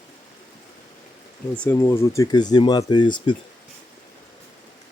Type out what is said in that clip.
Оце можу тільки знімати із-під.